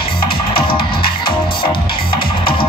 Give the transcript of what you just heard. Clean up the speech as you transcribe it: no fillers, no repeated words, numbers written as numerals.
(no speech)